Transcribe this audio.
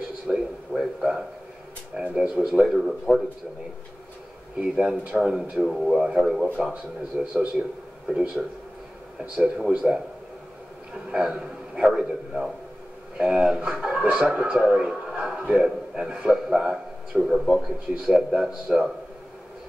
Graciously and waved back. And as was later reported to me, he then turned to Harry Wilcoxon, his associate producer, and said, "Who was that?" And Harry didn't know. And the secretary did, and flipped back through her book, and she said, "That's